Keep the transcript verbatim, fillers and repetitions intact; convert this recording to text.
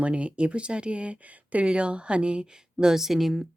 어머니 이부자리에 들려 하니 노스님.